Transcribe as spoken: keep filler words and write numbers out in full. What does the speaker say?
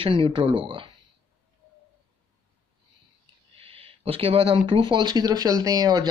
Neutral होगा। उसके बाद हम ट्रू फॉल्स की तरफ चलते हैं और।